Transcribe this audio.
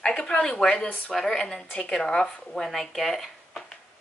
I could probably wear this sweater and then take it off when I get